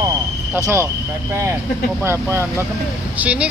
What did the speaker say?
Toso. Pepen. Oh, Pepen. Lah kan sini.